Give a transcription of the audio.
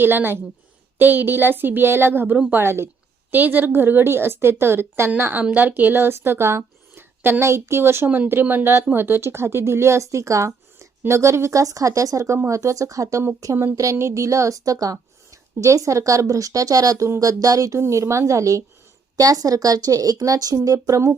केला नाही. ते ईडीला, सीबीआयला घाबरून पळालेत. ते जर घरगडी असते तर त्यांना आमदार केलं असतं का? त्यांना इतकी वर्ष मंत्रिमंडळात महत्त्वाची खाती दिली असती का? नगरविकास खात्यासारखं महत्त्वाचं खातं मुख्यमंत्र्यांनी दिलं असतं का? जे सरकार भ्रष्टाचारातून, गद्दारीतून निर्माण झाले त्या सरकारचे एकनाथ शिंदे प्रमुख.